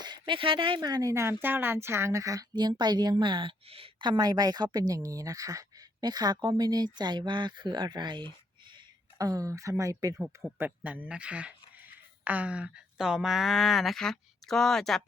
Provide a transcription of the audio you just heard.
แม่ค้าได้มาในนามเจ้าลานช้างนะคะ เลี้ยงไปเลี้ยงมาทำไมใบเขาเป็นอย่างนี้นะคะแม่ค้าก็ไม่แน่ใจว่าคืออะไร ทำไมเป็นหุบๆแบบนั้นนะคะ ต่อมานะคะ ก็จะ